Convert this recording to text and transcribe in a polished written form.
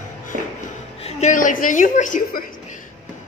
They're like, you first, you first.